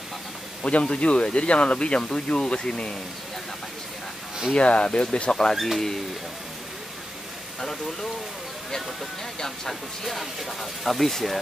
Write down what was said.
Oh, jam 7 ya. Jadi jangan lebih jam 7 ke sini. Biar dapat istirahat. Iya, besok lagi. Kalau dulu ya tutupnya jam 1 siang sudah habis. Habis ya.